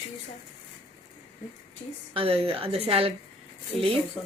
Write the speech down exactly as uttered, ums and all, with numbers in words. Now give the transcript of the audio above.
அந்த அந்த salad leaf.